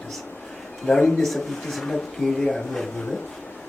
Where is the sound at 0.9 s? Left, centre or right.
Centre.